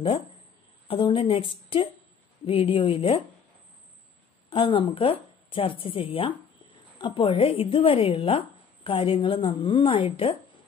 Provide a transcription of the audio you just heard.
അതുകൊണ്ട് നെക്സ്റ്റ് വീഡിയോയിൽ അത് നമുക്ക് ചർച്ച ചെയ്യാം. അപ്പോൾ ഇതുവരെയുള്ള കാര്യങ്ങൾ നന്നായിട്ട്